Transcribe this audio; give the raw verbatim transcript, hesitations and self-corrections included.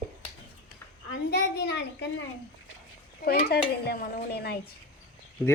అందరు తినాలి కన్నా. పోయినసారి తినలేమా నువ్వు నేను.